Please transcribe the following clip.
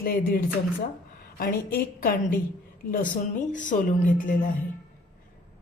1.5 चमचा आणि एक कांडी लसूण मी सोलून घेतलेला आहे.